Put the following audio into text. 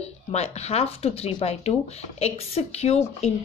Half to 3 by 2 x cube into.